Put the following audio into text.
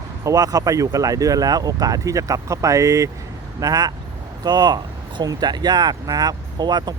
เพราะว่าเขาไปอยู่กันหลายเดือนแล้ว โอกาสที่จะกลับเข้าไป นะฮะก็คงจะยากนะครับ เพราะว่าต้อง